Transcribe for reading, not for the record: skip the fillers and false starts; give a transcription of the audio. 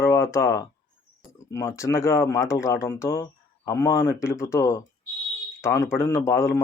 తర్వాత చిన్నగా మాటలు రావడంతో అమ్మ అనే పిలుపుతో తాను పడిన బాధలు.